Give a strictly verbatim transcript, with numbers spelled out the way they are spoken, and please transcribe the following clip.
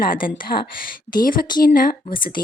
ಆದಂತಹ ದೇವಕಿಯನ್ನು ವಸುದೇವ.